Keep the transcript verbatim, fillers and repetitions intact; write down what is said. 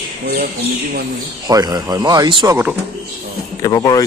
মই ইয়াৰ কমিটি মানুহ। হয় হয় হয় মই আহিছোঁ আগতো কেইবাবাৰো।